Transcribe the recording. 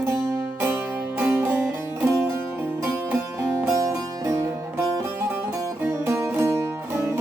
(no speech)